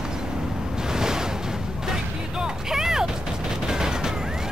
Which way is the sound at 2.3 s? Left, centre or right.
Centre.